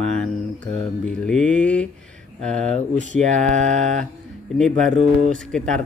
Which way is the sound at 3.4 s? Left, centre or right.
Right.